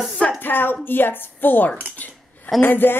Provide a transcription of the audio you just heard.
Sceptile EX Full Art. And then.